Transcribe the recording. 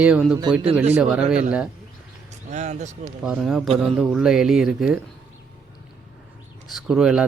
வந்து போயிட்டு வெளியில் வரவே இல்லை. பாருங்கள், இப்போ அது வந்து உள்ளே எலி இருக்குது. ஸ்க்ரூ எல்லா.